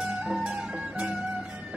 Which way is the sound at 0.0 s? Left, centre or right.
Centre.